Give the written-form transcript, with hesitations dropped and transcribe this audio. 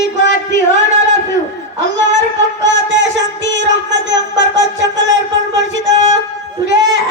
God be on all of you. আল্লাহর পক্ষ হতে শান্তি, রহমত এবং বরকত সকলের উপর বর্ষিত। Today.